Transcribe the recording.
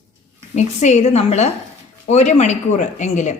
Mix ചെയ്ത് നമ്മൾ 1 മണിക്കൂർ എങ്കിലും.